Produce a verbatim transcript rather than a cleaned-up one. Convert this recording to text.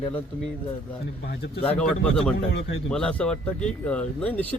तुम्ही जा- जा- आणि भाजपचं जागा वाटपाचं म्हणताय. संकटमोचक म्हणून ओळख आहे तुमची. मला असं वाटतं की अं, नाही, निश्चित.